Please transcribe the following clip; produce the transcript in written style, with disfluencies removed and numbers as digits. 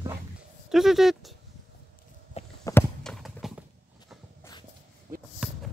Tut, tut, tut.